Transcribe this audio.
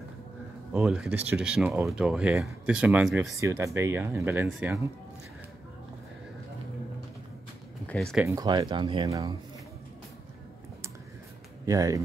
Oh, look at this traditional old door here. This reminds me of Ciutat Vella in Valencia. Okay, it's getting quiet down here now. Yeah, it